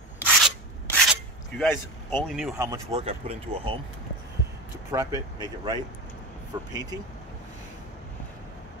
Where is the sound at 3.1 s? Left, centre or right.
Right.